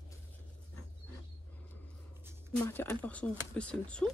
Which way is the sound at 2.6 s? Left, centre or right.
Centre.